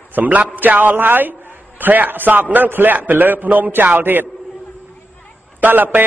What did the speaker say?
សម្លាប់ចោលហើយ ធាក់សពហ្នឹងធ្លាក់ទៅលើភ្នំចោលទៀត។ តើពេល